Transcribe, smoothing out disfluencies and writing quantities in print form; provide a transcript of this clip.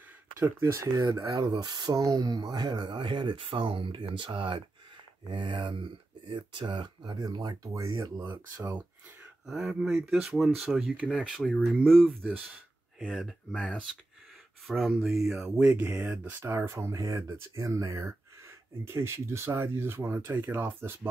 Took this head out of a foam. I had it foamed inside, and it I didn't like the way it looked, so I made this one so you can actually remove this head mask from the wig head, the styrofoam head that's in there, in case you decide you just want to take it off this box.